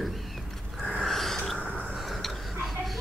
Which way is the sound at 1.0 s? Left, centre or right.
Centre.